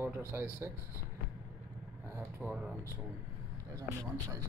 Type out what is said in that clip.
Order size 6. I have to order them soon. There's only one size.